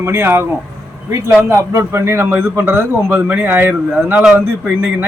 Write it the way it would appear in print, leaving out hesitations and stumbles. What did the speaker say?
மணி ஆகும். வீட்டில் வந்து அப்லோட் பண்ணி நம்ம இது பண்ணுறதுக்கு 9 மணி ஆயிடுது. அதனால வந்து இப்போ இன்றைக்கி.